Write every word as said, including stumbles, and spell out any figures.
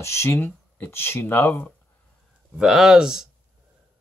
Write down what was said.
השין, את שיניו, ואז.